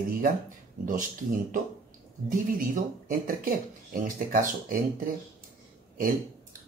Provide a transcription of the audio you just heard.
Diga 2 quintos dividido entre ¿qué? En este caso, entre el